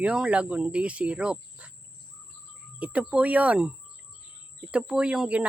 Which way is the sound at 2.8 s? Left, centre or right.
Centre.